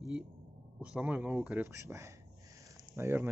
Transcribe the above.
И установим новую каретку сюда. Наверное,